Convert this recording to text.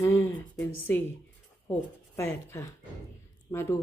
เป็น4 6 8ค่ะ มาดู